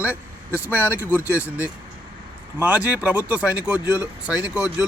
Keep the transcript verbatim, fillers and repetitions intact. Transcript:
విస్మయానికి గురిచేసింది. మాజీ ప్రభుత్వ సైనికోద్యోగులు సైనికోద్యోగులు.